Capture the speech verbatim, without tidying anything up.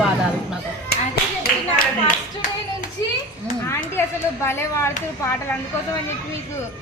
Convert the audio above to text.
ధన్యవాదాలు నాకు. అదే చెప్తున్నా, ఫస్ట్ డే నుంచి ఆంటీ అసలు భలే వాడుతూ పాటలు, అందుకోసం అని చెప్పి మీకు.